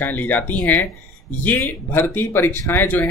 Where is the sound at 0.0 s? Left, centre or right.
Left.